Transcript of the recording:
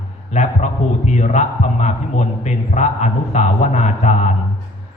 และพระครูธีระธรรมาภิมลเป็นพระอนุสาวนาจารย์